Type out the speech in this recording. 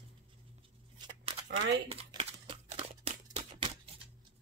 Right?